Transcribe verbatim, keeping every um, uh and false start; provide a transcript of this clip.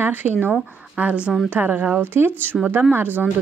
Нархи ино арзонтар ғалтид, шумодам арзон.